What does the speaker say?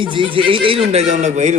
এই যে এই রুমটাই যেমন লাগবে, এই।